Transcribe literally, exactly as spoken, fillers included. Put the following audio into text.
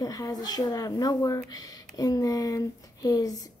Has a shield out of nowhere, and then his